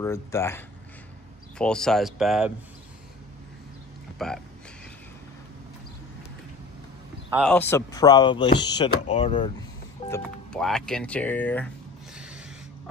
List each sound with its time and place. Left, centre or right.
0.0 s speech: centre
4.2 s speech: centre
7.3 s speech: centre
10.0 s speech: centre
12.2 s a sound: centre